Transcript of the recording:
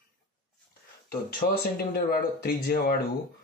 તો 6 સેન્ટીમીટર વાળું ત્રિજ્યાવાળું.